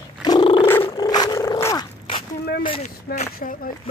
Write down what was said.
Remember to smash that like button.